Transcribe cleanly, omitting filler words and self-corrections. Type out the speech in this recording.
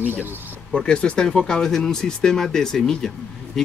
Porque esto está enfocado en un sistema de semilla. Y